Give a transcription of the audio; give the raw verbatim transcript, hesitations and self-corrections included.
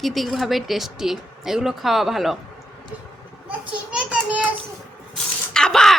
প্রাকৃতিকভাবে টেস্টি, এগুলো খাওয়া ভালো। আবার।